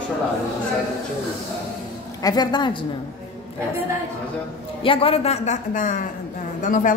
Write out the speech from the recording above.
Chorar, na mensagem tinha isso. É verdade, né? É verdade. Mas é. E agora da novela.